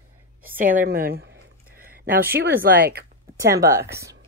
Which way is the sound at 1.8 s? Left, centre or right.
Right.